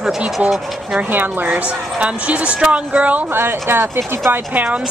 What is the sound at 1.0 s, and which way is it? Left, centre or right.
Speech, right.